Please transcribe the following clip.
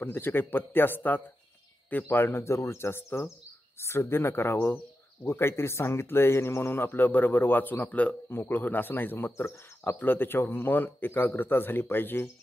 पण त्याचे काही पथ्य असतात, ते पाळणं जरुरीचं असतं. श्रद्धेनं करावं. व काहीतरी सांगितलं आहे यांनी म्हणून आपलं बरं बरं वाचून आपलं मोकळं होणं असं नाही जमत, तर आपलं त्याच्यावर मन एकाग्रता झाली पाहिजे.